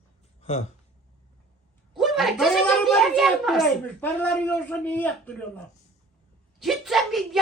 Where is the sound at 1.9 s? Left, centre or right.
Centre.